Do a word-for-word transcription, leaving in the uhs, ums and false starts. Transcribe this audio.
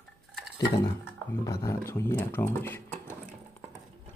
这个呢，我们把它重新也装回去。